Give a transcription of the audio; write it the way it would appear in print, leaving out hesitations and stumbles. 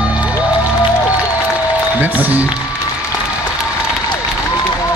Merci.